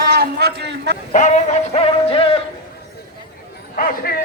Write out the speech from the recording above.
মাটি 12 বছর জেল, ফাঁসি।